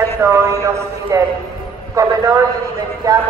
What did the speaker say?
A noi i nostri debiti, come noi li rimettiamo.